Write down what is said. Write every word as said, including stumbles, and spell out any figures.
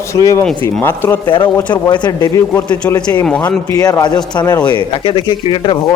সূর্যবংশী। মাত্র তেরো বছর বয়সে ডেবিউ করতে চলেছে এই মহান প্লেয়ার রাজস্থানের হয়ে। তাকে দেখে ক্রিকেটের ভগবান।